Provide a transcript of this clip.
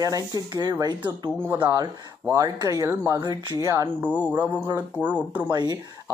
தலையணைக்கு கீழ் வைத்து தூங்குவதால் வாழ்க்கையில் மகிழ்ச்சி, அன்பு, உறவுகளுக்குள் ஒற்றுமை.